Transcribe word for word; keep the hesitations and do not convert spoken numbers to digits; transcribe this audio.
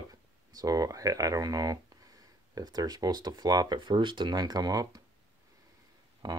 So I, I don't know if they're supposed to flop at first and then come up.